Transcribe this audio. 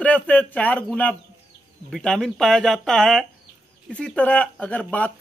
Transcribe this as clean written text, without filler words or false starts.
से 4 गुना विटामिन पाया जाता है। इसी तरह अगर बात